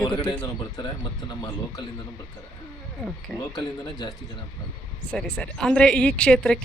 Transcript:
ಹೊರಗಡೆಯಿಂದನೂ ಬರ್ತಾರೆ ಮತ್ತು ನಮ್ಮ ಲೋಕಲಿಂದನೂ ಬರ್ತಾರೆ. ಲೋಕಲಿಂದನೇ ಜಾಸ್ತಿ ಜನ ಬರೋದು. ಸರಿ ಸರಿ, ಅಂದರೆ ಈ ಕ್ಷೇತ್ರಕ್ಕೆ.